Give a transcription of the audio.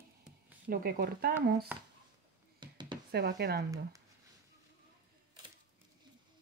Lo que cortamos se va quedando.